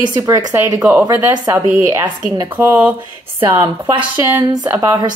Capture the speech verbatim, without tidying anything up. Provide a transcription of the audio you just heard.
Super excited to go over this. I'll be asking Nicole some questions about her.